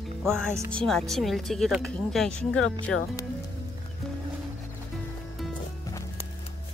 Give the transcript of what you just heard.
와, 지금 아침 일찍이라 굉장히 싱그럽죠.